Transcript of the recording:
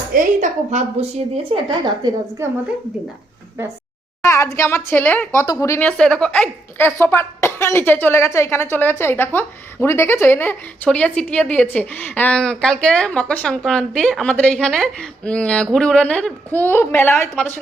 এই দেখো ভাত বসিয়ে দিয়েছি, এটা রাতের আজকে আমাদের ডিনার। ব্যাস। আজকে আমার ছেলে কত ঘুড়ি নিয়ে এসছে, দেখো এই সোফার নিচে চলে গেছে, এখানে চলে গেছে। এই দেখো ঘুড়ি দেখেছো, এনে ছড়িয়ে ছিটিয়ে দিয়েছে। কালকে মকর সংক্রান্তি, আমাদের এইখানে ঘুড়ি উড়ানের খুব মেলা হয়। তোমাদের সঙ্গে।